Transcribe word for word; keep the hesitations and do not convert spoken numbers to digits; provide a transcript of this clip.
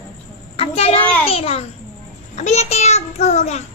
अब चलो तेरा, अभी ले तेरा हो गया।